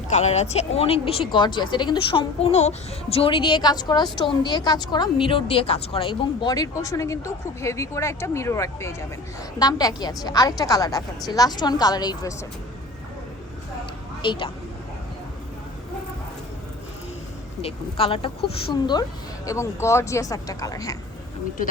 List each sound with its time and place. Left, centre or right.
0.1 s a woman's voice: left
14.2 s speech: centre
17.6 s a woman's voice: centre